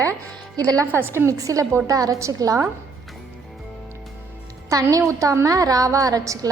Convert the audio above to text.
இதெல்லாம் ஃபஸ்ட்டு மிக்சியில் போட்டு அரைச்சிக்கலாம். தண்ணி ஊற்றாமல் ராவாக அரைச்சிக்கலாம்.